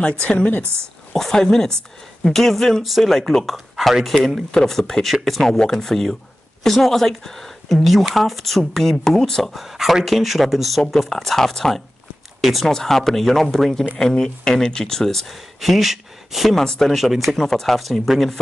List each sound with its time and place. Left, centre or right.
0.2 s a woman's voice: left
1.1 s speech: centre
16.5 s speech: centre
16.9 s speech: centre
17.4 s speech: centre